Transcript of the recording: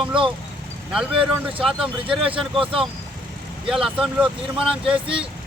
42% reservation కోసం ఇవాళ అసెంబ్లీలో తీర్మానం చేసి.